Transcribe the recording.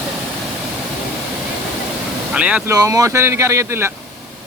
അളിയാ, slow motion എനിക്കറിയത്തില്ല.